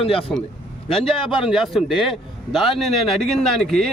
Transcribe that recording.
చేస్తుంది. గంజాయి వ్యాపారం చేస్తుంటే దాన్ని నేను అడిగిన దానికి.